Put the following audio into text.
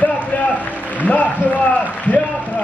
Спектаклях нашего театра.